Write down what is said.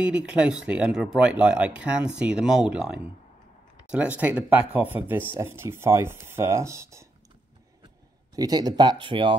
Really closely under a bright light, I can see the mold line. So let's take the back off of this FT5 first. So you take the battery off.